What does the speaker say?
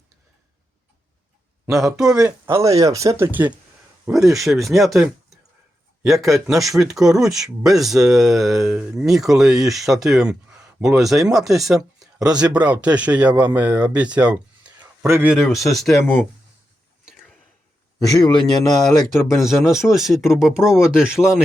Наготові, але я все-таки вирішив зняти, як кажуть, на швидкоруч, без ніколи із штативом було займатися. Розібрав те, що я вам обіцяв, перевірив систему живлення на електробензонасосі, трубопроводи, шланги.